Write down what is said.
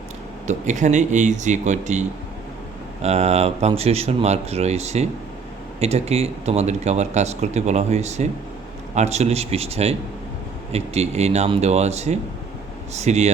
তো এখানে এই যে কয়টি পাংচুয়েশন মার্ক রয়েছে, এটাকে তোমাদেরকে আবার কাজ করতে বলা হয়েছে। 48 পৃষ্ঠায় একটি এই নাম দেওয়া আছে, সিরিয়াল।